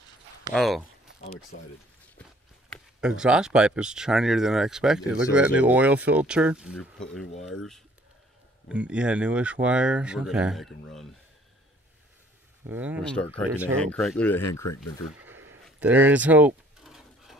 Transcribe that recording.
Oh. I'm excited. Exhaust pipe is shinier than I expected. Look at that new oil filter. New wires. Yeah, newish wires. We're gonna make them run. We start cranking the hand crank. Look at that hand crank, Binford. There is hope.